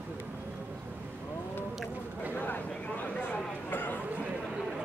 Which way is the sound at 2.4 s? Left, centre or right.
Left.